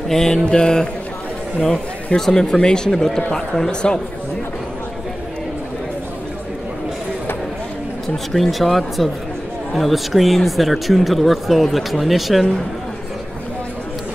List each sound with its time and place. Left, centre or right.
0.1 s speech: centre
0.5 s mantra: centre
2.1 s speech: centre
8.3 s speech: centre